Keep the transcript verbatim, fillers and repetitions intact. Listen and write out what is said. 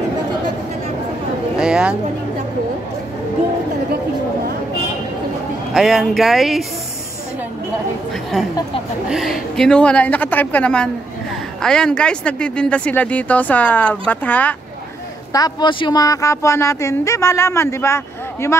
Ayan. Ayan guys. Kinuha na. Nakatakip ka naman. Ayan guys, nagtitinda sila dito sa Batha. Tapos yung mga kapwa natin, hindi malaman, di ba? Yung mga